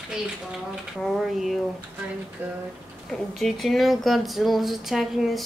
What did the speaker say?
Hey Bob, how are you? I'm good. Did you know Godzilla's attacking the